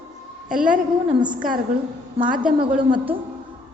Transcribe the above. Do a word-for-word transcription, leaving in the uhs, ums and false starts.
ಎಲ್ಲರಿಗೂ ನಮಸ್ಕಾರಗಳು. ಮಾಧ್ಯಮಗಳು ಮತ್ತು.